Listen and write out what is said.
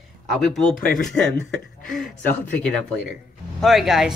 We'll pray for them. So I'll pick it up later. Alright guys.